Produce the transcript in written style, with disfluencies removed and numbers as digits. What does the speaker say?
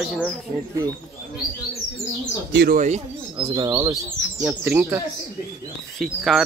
Né? A gente tirou aí as gaiolas, tinha 30, ficaram.